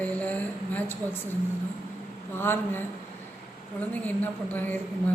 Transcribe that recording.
கையில் match box இருந்ததுன்னா பாருங்கள், குழந்தைங்க என்ன பண்ணுறாங்க, எது பண்ணுறாங்க.